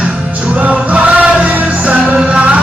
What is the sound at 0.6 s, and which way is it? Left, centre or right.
Music, right.